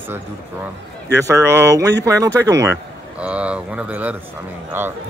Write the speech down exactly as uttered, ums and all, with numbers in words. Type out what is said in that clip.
Sir, due to Corona. Yes, sir. Uh, when you plan on taking one? Uh, whenever they let us. I mean, I,